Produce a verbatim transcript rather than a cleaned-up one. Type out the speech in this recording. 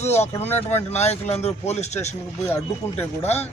అక్కడ ఉన్నటువంటి నాయకులందరూ పోలీస్ స్టేషన్కి పోయి అడ్డుకుంటే కూడా.